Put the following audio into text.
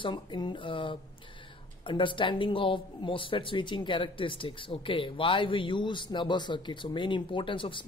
Some understanding of MOSFET switching characteristics. Okay, why we use snubber circuit. So main importance of